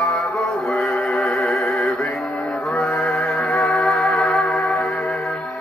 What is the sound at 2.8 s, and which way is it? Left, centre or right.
Music, centre.